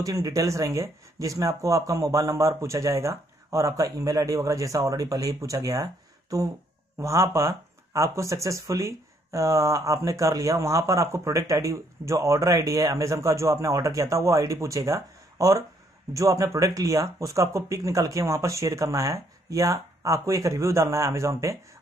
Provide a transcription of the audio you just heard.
तीन डिटेल्स रहेंगे जिसमें आपको आपका मोबाइल नंबर पूछा जाएगा और आपका ईमेल आईडी वगैरह जैसा ऑलरेडी पहले ही पूछा गया है। तो वहाँ पर आपको सक्सेसफुली आपने कर लिया, वहाँ पर आपको प्रोडक्ट आईडी, जो ऑर्डर आईडी है अमेजन का जो आपने ऑर्डर किया था वो आईडी पूछेगा, और जो आपने प्रोडक्ट लिया उसका आपको पिक निकाल के वहाँ पर शेयर करना है या आपको एक रिव्यू डालना है अमेजोन पे।